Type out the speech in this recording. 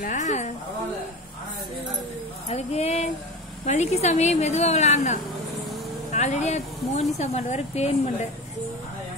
அழகு வலிக்கு சமயம் மெதுவாக விளாண்டோம். ஆல்ரெடி மோனி சாமான் வர பேன் பண்ண.